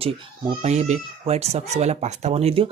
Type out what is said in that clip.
ମୋ ପାଇଁ ଏବେ ହ୍ୱାଇଟ୍ ସସ୍ ବାଲା ପାସ୍ତା ବନେଇ ଦିଅ।